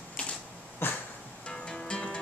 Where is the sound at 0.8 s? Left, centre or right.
Left.